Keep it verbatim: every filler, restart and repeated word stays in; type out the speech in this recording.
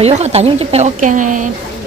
Yếu họ tại những chiếc ok.